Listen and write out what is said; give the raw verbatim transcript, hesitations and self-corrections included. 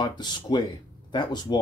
The square. That was why.